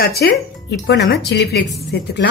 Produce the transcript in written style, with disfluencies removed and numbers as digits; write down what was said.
இப்போ நம்ம chilli flakes சேர்த்துக்கலாம்.